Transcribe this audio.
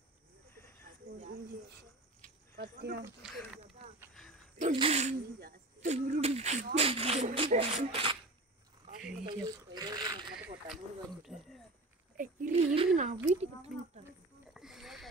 முடிஞ்சிச்சு. பாத்தியா? இரு இரு, நான் வீட்டுக்கு.